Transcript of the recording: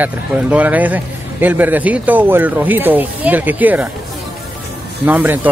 3 por el dólar ese. El verdecito o el rojito, del que quiera. No, hombre, entonces.